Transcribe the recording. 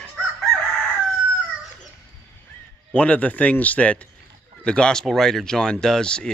One of the things that the gospel writer John does